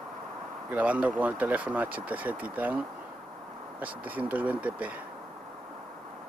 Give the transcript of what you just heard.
Grabando con el teléfono HTC Titan a 720p.